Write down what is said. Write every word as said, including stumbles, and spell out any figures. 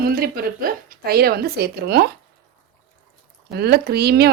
முந்திரி பருப்பு தயிரை வந்து சேர்த்துருவோம். நல்லா க்ரீமியாக.